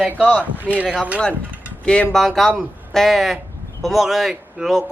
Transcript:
ก็นี่เลยครับเพื่อนเกมบางกำแต่ผมบอกเลยโลโ